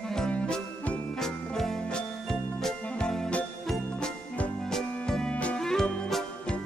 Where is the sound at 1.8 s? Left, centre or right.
Left.